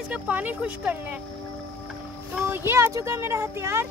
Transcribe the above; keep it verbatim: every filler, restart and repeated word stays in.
इसका पानी खुश्क करना है। तो ये आ चुका है मेरा हथियार।